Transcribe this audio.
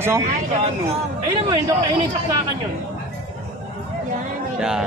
No? Ayun na mo, ayun yung saksakan yun. Yan.